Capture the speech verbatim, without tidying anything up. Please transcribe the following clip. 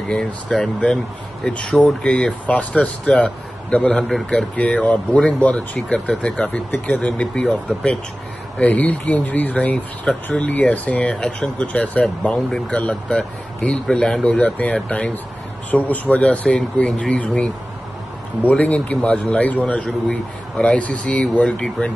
Against and then it showed के ये fastest double hundred करके और बॉलिंग बहुत अच्छी करते थे, काफ़ी तिखे थे, nippy off the pitch. Heel की इंजरीज रही, स्ट्रक्चरली ऐसे हैं, एक्शन कुछ ऐसा है, बाउंड इनका लगता है, हील पे लैंड हो जाते हैं एट टाइम्स, सो उस वजह से इनको इंजरीज हुई, बॉलिंग इनकी मार्जिनलाइज होना शुरू हुई और आई सी सी world T twenty.